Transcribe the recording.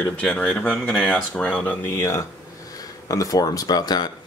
Generator, but I'm going to ask around on the forums about that.